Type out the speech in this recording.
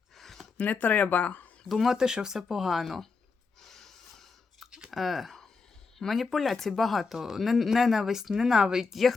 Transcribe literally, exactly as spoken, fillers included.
Не треба думати, що все погано. Е, маніпуляцій багато. Ненависть, ненависть. Є.